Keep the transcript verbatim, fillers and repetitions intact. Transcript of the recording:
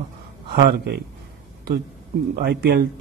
हार गई। तो I P L.